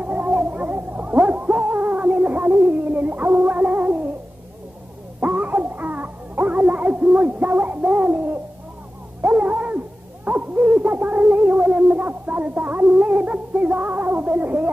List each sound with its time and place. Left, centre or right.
0.0 s music: right
5.2 s music: right
9.2 s dog: right
10.2 s a sound: right